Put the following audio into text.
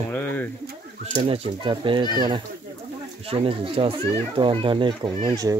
Siab nej tseem coj peb tuaj na, siab nej tseem coj xwb tuaj nrog nej koom noj ntsev.